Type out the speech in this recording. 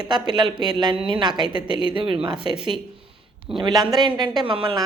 మిగతా పిల్లల పేర్లన్నీ నాకైతే తెలీదు. వీళ్ళు మా శశి, వీళ్ళందరూ ఏంటంటే మమ్మల్ని.